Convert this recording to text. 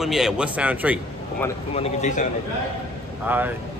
Me at West Sound Trey. Put my nigga Jay Sound there. All right.